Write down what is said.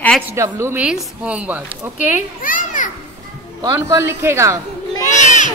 HW means homework. Okay, कौन कौन लिखेगा?